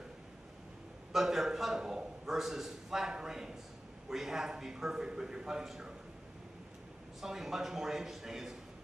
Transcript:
But they're puttable versus flat greens where you have to be perfect with your putting stroke. Something much more interesting is